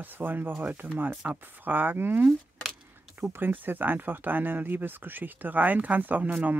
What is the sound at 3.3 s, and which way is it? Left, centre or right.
Speech, right.